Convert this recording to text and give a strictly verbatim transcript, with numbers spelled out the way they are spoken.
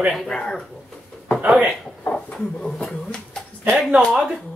Okay. I get purple. Okay. Eggnog.